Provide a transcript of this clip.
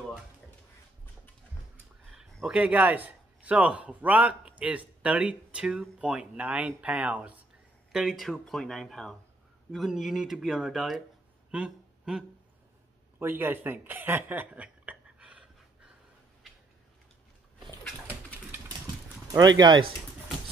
Okay guys, so Rock is 32.9 pounds. 32.9 pounds. You need to be on a diet? What do you guys think? All right guys.